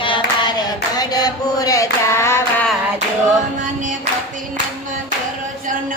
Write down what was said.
વાર ગઢપુર જાવા દો. મને ગોપીનાથના દર્શન.